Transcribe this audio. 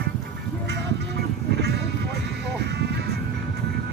You love me.